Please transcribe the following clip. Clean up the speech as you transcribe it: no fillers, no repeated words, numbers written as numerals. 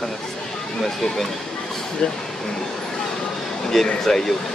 មើលស្គីវិញនិយាយនឹងស្រីយូរ។